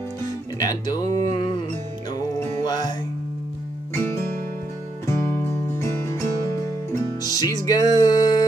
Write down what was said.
And I don't know why. She's got.